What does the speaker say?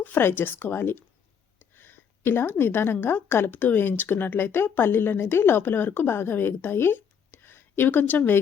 Fry చేసుకోవాలి. ఇలా నిదానంగా కలుపుతూ వేయించుకున్నట్లయితే పల్లీలు అనేది లోపల వరకు బాగా వేగుతాయి. ఇవి కొంచెం.